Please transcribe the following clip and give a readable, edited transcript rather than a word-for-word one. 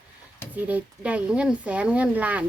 สิได้เงินแสนเงินล้าน